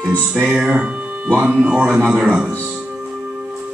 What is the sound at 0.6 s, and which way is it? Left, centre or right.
Speech, right.